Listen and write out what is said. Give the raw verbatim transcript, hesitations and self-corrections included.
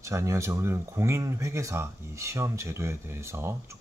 자, 안녕하세요. 오늘은 공인회계사 이 시험 제도에 대해서.